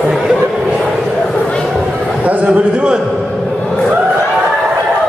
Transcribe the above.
How's everybody doing?